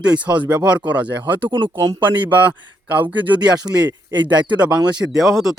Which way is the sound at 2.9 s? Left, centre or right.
Right.